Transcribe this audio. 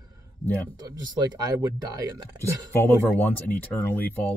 Yeah. Just like I would die in that. Just fall over once and eternally fall